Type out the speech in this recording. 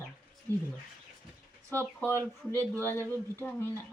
দিয়ে দেবো। সব ফল ফুলে দেওয়া যাবে, ভিটামিন।